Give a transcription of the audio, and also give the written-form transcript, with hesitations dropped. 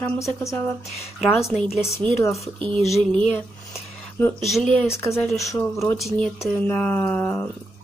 Заказала. Разные для свирлов и желе. Ну, желе сказали, что вроде нет на.